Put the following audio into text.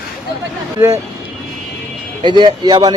এই যে ইয়াবা।